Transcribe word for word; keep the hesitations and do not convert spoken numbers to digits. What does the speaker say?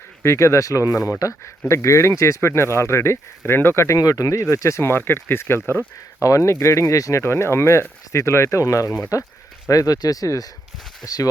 పీకే దశలో ఉందన్నమాట. అంటే గ్రేడింగ్ చేసి పెట్టినారు ఆల్రెడీ. రెండో కటింగ్ ఒకటి ఉంది. ఇది వచ్చేసి మార్కెట్కి తీసుకెళ్తారు. అవన్నీ గ్రేడింగ్ చేసినటువన్నీ అమ్మే స్థితిలో అయితే ఉన్నారనమాట. రైతు వచ్చేసి శివ.